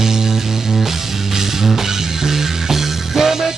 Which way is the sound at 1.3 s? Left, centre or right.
Centre.